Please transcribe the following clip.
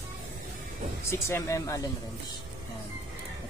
6 mm Allen wrench. Ayan.